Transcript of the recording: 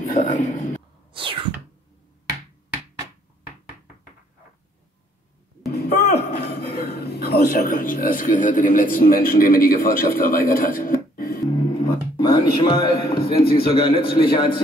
An. Großer Gott. Das gehörte dem letzten Menschen, der mir die Gefolgschaft verweigert hat. Manchmal sind sie sogar nützlicher als